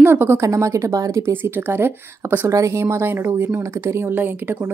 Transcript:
இன்னொரு பக்கம் கண்ணம்மா கிட்ட பாரதி பேசிட்டு இருக்காரு. அப்ப சொல்றாரு, ஹேமா தான் என்னோட உயிர்னு உனக்கு தெரியும்ல, என்கிட்ட கொண்டு